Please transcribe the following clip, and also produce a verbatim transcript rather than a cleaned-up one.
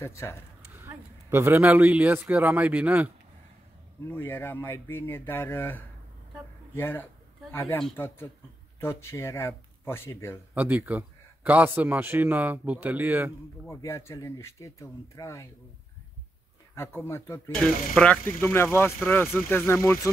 Țară. Pe vremea lui Iliescu era mai bine? Nu era mai bine, dar era, aveam tot, tot ce era posibil. Adică casă, mașină, butelie? O viață liniștită, un trai. Acum totul Și practic dumneavoastră sunteți nemulțumit.